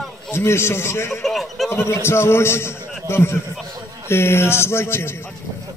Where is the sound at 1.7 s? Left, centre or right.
Left.